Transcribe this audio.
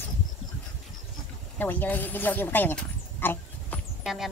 Đâu rồi, đi một cây rồi nhỉ? À đây. Em.